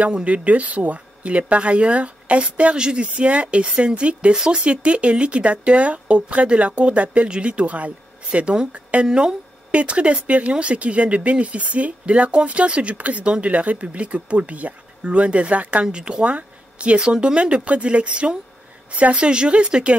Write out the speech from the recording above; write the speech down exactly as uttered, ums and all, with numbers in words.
Yaoundé deux Soa. Il est par ailleurs expert judiciaire et syndic des sociétés et liquidateurs auprès de la Cour d'appel du littoral. C'est donc un homme pétri d'expérience qui vient de bénéficier de la confiance du président de la République Paul Biya. Loin des arcanes du droit, qui est son domaine de prédilection, c'est à ce juriste qu'est